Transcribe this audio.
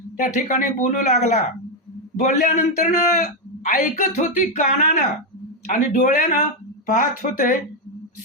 त्या ठिकाणी बोलू लागला. बोलल्यानंतर ऐकत होती कानानं आणि डोळ्यानं पाहत होते.